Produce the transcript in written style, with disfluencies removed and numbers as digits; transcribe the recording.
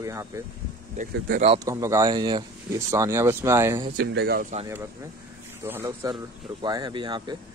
यहाँ पे देख सकते हैं रात को हम लोग आए हैं, ये सानिया बस में आए हैं, सिमडेगा और सानिया बस में। तो हम लोग सर रुकवाए हैं अभी यहाँ पे।